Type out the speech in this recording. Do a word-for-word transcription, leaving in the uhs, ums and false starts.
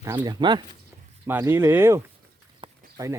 น้ำอย่างมา มานี่เร็ว ไปไหน